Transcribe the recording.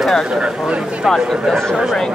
Character, but it does show rank.